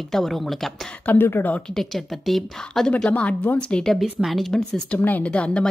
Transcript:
தான் வரும் உங்களுக்கு. கம்ப்யூட்டரோட ஆர்கிடெக்சர் பற்றி, அது மட்டும் இல்லாமல் advance data base management சிஸ்டம்னா என்னது, அந்த மாதிரி.